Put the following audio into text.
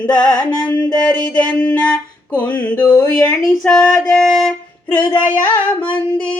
ಕುಂದನಂದರಿದೆನ್ನ ಕುಂದು ಎಣಿಸದೆ ಹೃದಯ ಮಂದಿ.